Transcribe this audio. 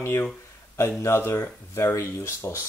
You another very useful